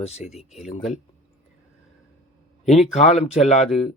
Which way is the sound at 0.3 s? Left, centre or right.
Centre.